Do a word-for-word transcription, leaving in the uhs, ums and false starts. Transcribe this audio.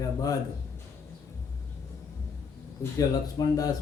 બાદ પૂજ્ય લક્ષ્મણદાસ.